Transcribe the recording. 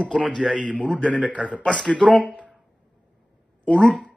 Kɔnɔ jɛya i ye, mais olu dɛnnen bɛ kɛrɛfɛ parce que dɔrɔn olu.